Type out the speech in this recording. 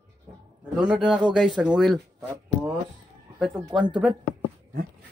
Nalunod na ako guys ang oil. Tapos, pet og kwanto, Brad.